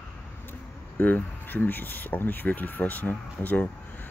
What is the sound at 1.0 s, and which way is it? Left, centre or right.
Speech, left.